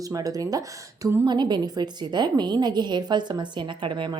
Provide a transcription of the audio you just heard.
ಮಾಡೋದ್ರಿಂದ ತುಂಬಾ ಬೆನಿಫಿಟ್ಸ್ ಇದೆ. ಮೇಯ್ನಾಗಿ ಹೇರ್ ಫಾಲ್ ಸಮಸ್ಯೆಯನ್ನು ಕಡಿಮೆ.